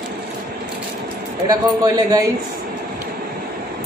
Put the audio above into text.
ଏଇଟା କ'ଣ କହିଲେ ଗାଇସ୍?